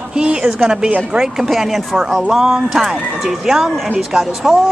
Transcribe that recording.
He is going to be a great companion for a long time because he's young and he's got his whole